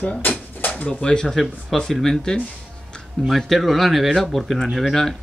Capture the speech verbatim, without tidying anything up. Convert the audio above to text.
Lo podéis hacer fácilmente, meterlo en la nevera, porque en la nevera.